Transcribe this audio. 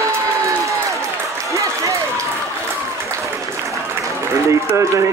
In the third minute.